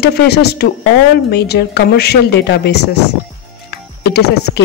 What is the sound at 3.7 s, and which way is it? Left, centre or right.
Music, left.